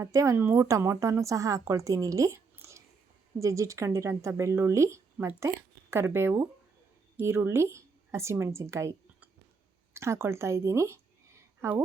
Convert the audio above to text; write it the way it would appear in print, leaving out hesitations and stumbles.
ಮತ್ತು ಒಂದು 3 ಟೊಮೊಟೊನೂ ಸಹ ಹಾಕ್ಕೊಳ್ತೀನಿ ಇಲ್ಲಿ. ಜಜ್ಜಿಟ್ಕೊಂಡಿರೋಂಥ ಬೆಳ್ಳುಳ್ಳಿ ಮತ್ತು ಕರಿಬೇವು, ಈರುಳ್ಳಿ, ಹಸಿಮೆಣಸಿನ್ಕಾಯಿ ಹಾಕ್ಕೊಳ್ತಾ ಇದ್ದೀನಿ. ಅವು.